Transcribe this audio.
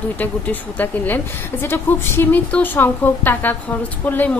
দুইটা গুটি সুতা কিনলেন, যেটা খুব সীমিত সংখ্যক টাকা খরচ করলেই।